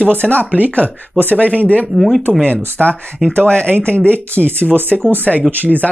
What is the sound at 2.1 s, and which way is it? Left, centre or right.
Speech, left.